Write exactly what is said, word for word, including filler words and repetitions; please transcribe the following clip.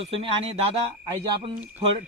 तुम्ही आणि दादा, आई जे आपण फळ.